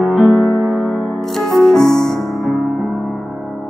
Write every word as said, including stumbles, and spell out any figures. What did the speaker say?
Préface.